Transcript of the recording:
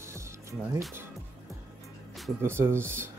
Tonight. So this is